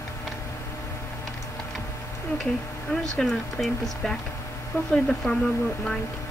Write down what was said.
Okay, I'm just gonna plant this back. Hopefully the farmer won't mind.